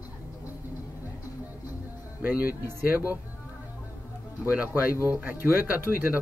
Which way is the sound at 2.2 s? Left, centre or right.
Right.